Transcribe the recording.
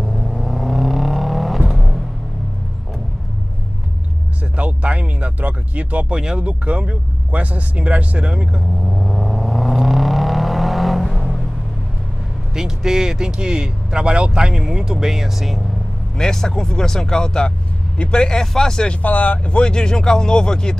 Acertar o timing da troca aqui, tô apanhando do câmbio com essa embreagem cerâmica. Tem que trabalhar o timing muito bem, assim, nessa configuração que o carro tá. E é fácil de falar, vou dirigir um carro novo aqui.